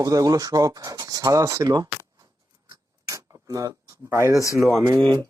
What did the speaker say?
কবুতরগুলো সব ছাড়া ছিল, আপনার বাইরে ছিল। আমি।